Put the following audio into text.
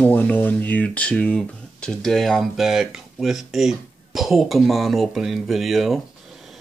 Going on YouTube? Today I'm back with a Pokemon opening video.